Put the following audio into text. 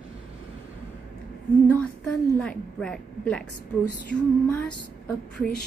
Northern Light Black Spruce, you must appreciate.